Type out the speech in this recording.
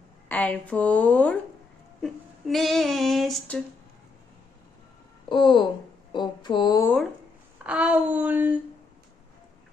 N for nest. O for owl.